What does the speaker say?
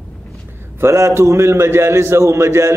Falaa tuhmil majaalisahu.